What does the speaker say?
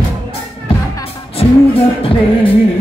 To the place.